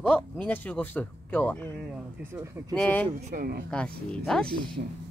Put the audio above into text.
みんな集合しとる、今日は。ねえ。ガシガシ。